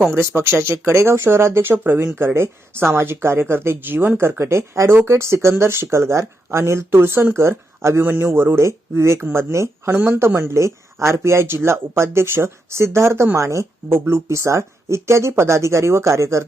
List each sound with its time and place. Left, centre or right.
0.1 s speech: right
4.2 s speech: right
7.3 s speech: right
8.2 s speech: right
13.3 s a woman's voice: right
14.0 s speech: right